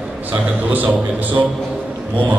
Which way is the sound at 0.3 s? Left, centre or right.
Right.